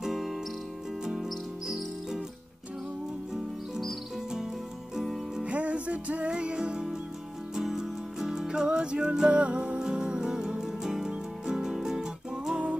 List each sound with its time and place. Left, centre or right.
0.0 s music: centre
1.0 s cricket: centre
1.3 s cricket: centre
4.9 s music: centre
5.4 s music: right